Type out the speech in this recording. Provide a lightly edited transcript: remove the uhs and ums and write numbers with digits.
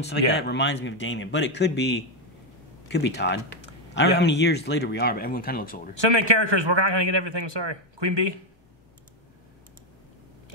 Stuff like that reminds me of Damian, but it could be Todd. I don't know how many years later we are, but everyone kind of looks older. So many characters, we're not going to get everything. I'm sorry. Queen Bee.